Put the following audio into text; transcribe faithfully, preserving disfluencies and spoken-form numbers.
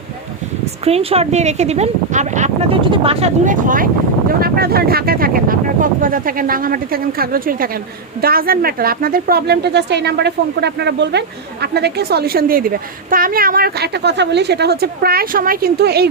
Screenshot দিয়ে রেখে দিবেন। আর আপনাদের যদি বাসা দূরে হয়, যেমন আপনারা ধরেন ঢাকায় থাকেন না, আপনারা কক্সবাজার থাকেন, রাঙামাটি থাকেন, খাগড়াছড়ি থাকেন, ডাজন্ট ম্যাটার, আপনাদের প্রবলেমটা জাস্ট এই নাম্বারে ফোন করে আপনারা বলবেন, আপনাদেরকে সলিউশন দিয়ে দিবে। তো আমি আমার একটা কথা বলি, সেটা হচ্ছে প্রায় সময় কিন্তু এই।